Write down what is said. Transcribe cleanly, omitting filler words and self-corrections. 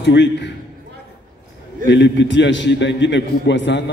Week nilipitia shida ingine kubwa sana.